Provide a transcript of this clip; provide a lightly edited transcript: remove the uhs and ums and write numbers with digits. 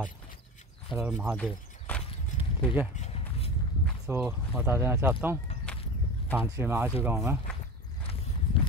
हर हर महादेव। ठीक है, सो बता देना चाहता हूँ सांची में आ चुका हूँ मैं।